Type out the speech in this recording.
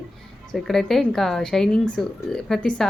So ఇక్కడైతే ఇంకా shinings ప్రతిసారి.